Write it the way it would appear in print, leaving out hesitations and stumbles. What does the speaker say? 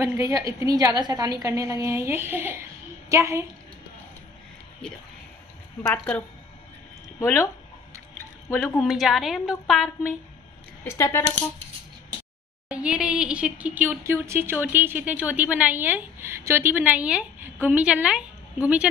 बन गई है। इतनी ज़्यादा शैतानी करने लगे हैं ये। क्या है ये देखो, बात करो, बोलो बोलो, घूमने जा रहे हैं हम लोग पार्क में। स्टेपलर रखो। ये रही इशित की क्यूट क्यूट सी चोटी। इशित ने चोटी बनाई है, चोटी बनाई है। घूमी चलना है, घूमी चलना।